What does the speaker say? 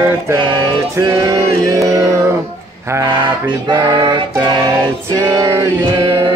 Birthday to you. Happy birthday to you.